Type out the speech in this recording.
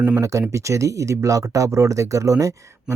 మనకు కనిపించేది. ఇది black top road దగ్గరలోనే.